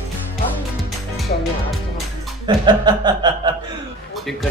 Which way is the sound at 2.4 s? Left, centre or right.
Centre.